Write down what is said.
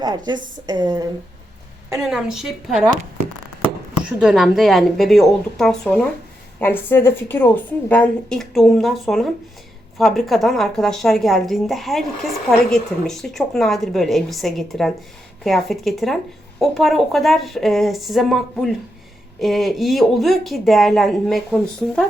Vereceğiz. En önemli şey para. Şu dönemde, yani bebeği olduktan sonra, yani size de fikir olsun. Ben ilk doğumdan sonra fabrikadan arkadaşlar geldiğinde herkes para getirmişti. Çok nadir böyle elbise getiren, kıyafet getiren. O para o kadar size makbul, iyi oluyor ki değerlenme konusunda.